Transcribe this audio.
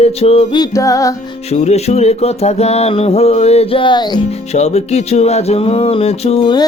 ছবিটা, সুরে সুরে কথা গান হয়ে যায়, সব কিছু আজ মন ছুঁয়ে।